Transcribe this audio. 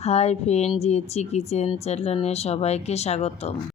Hi friend, GHC kitchen চ্যানেলে সবাইকে স্বাগতম।